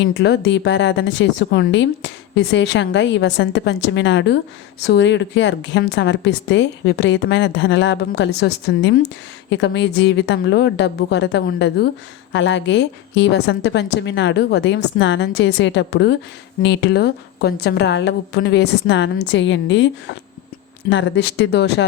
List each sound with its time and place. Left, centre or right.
0.0 s speech: left